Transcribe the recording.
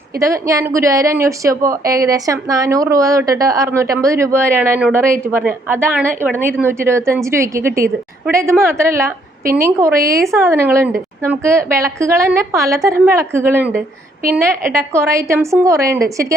ഇത് ഞാൻ ഗുരുവായൂർ അന്വേഷിച്ചപ്പോൾ ഏകദേശം 400 രൂപ തൊട്ടിട്ട് 650 രൂപ വരെയാണ് എന്നോട് റേറ്റ് പറഞ്ഞത്. അതാണ് ഇവിടെ നിന്ന് 225 രൂപയ്ക്ക് കിട്ടിയത്. ഇവിടെ ഇത് മാത്രമല്ല, പിന്നെയും കുറേ സാധനങ്ങളുണ്ട്. നമുക്ക് വിളക്കുകൾ തന്നെ പലതരം വിളക്കുകളുണ്ട്. പിന്നെ ഡെക്കോർ ഐറ്റംസും കുറേ ഉണ്ട്. ശരിക്കും.